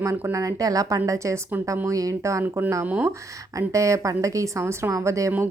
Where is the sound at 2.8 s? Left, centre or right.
Centre.